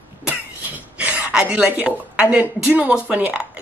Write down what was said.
I did like it. And then, do you know what's funny?